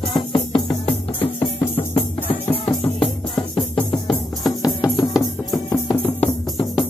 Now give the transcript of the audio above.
(no speech)